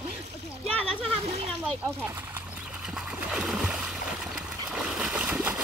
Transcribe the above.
Yeah, that's what happened to me, and I'm like, okay.